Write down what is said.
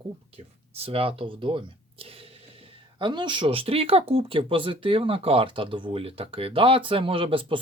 Кубків. Свято в домі. А ну що ж, трійка кубків, позитивна карта доволі таки. Да, це може безпосередньо.